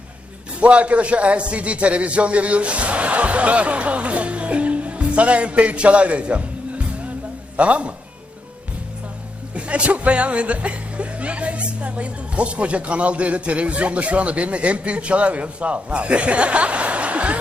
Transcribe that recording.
Bu arkadaşa LCD televizyon veriyoruz. Sana MP3 çalar vereceğim. Tamam mı? Çok beğenmedi. Yok hayır, süper, bayıldım. Koskoca Kanal D'de televizyonda şu anda benimle MP3 çalar veriyorum. Sağ ol. Ne yapayım?